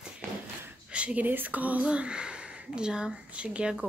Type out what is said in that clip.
Cheguei da escola, já cheguei agora.